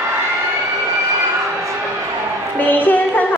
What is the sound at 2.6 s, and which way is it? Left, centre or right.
Music, left.